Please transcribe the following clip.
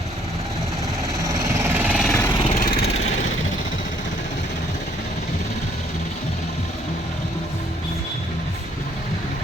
(no speech)